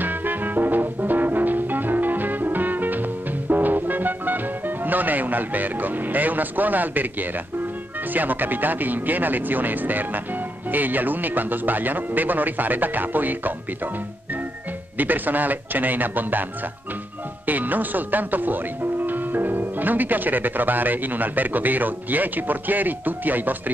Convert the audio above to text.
Non è un albergo, è una scuola alberghiera. Siamo capitati in piena lezione esterna e gli alunni quando sbagliano devono rifare da capo il compito. Di personale ce n'è in abbondanza e non soltanto fuori. Non vi piacerebbe trovare in un albergo vero 10 portieri tutti ai vostri